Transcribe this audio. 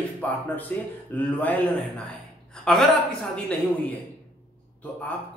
Partner से loyal रहना है। अगर आपकी शादी नहीं हुई है तो आपको।